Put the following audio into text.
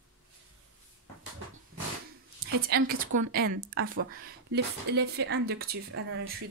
حيت M كتكون N، عفوا، l'effet inductif. أنا je suis.